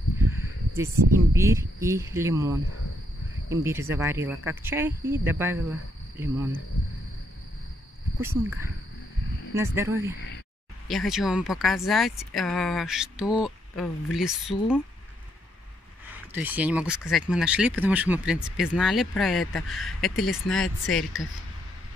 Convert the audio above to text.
Здесь имбирь и лимон. Имбирь заварила как чай и добавила лимона. Вкусненько. На здоровье. Я хочу вам показать, что в лесу. То есть я не могу сказать, мы нашли, потому что мы, в принципе, знали про это. Это лесная церковь.